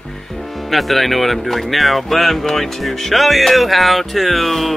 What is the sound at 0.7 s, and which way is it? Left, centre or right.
Speech, centre.